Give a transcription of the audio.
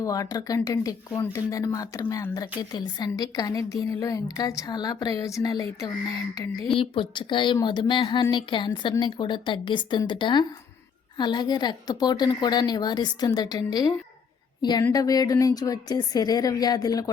Water content ఎక్కువ ఉంటుందని మాత్రమే అందరికీ తెలుసండి. కానీ దీనిలో ఇంకా చాలా ప్రయోజనాలు అయితే ఉన్నాయంటండి. ఈ పుచ్చకాయ మధుమేహాన్ని, క్యాన్సర్ని కూడా తగ్గిస్తుందట. అలాగే రక్తపోటును కూడా నివారిస్తుందటండి. ఎండ వేడి నుంచి వచ్చే శరీర వ్యాధులను.